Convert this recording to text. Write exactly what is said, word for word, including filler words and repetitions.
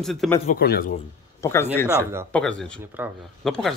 Centymetrów okonia złowił. Pokaż zdjęcie. Nieprawda. Pokaż zdjęcie. Nieprawda. No pokaż.